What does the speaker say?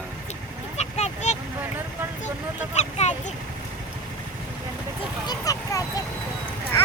గొన్నూరులో.